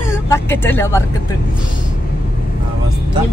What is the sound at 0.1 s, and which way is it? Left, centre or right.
Speech, centre.